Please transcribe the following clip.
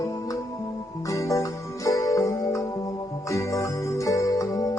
(no speech)